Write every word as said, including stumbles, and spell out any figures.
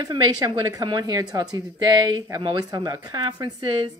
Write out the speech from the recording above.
Information I'm gonna come on here and talk to you today. I'm always talking about conferences.